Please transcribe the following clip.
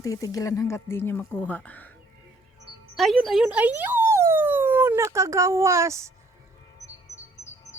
Titigilan hanggat di niya makuha. Ayun, ayun, ayun! Nakagawas!